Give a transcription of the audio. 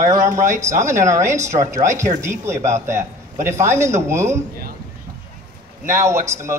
Firearm rights. I'm an NRA instructor. I care deeply about that. But if I'm in the womb, now what's the most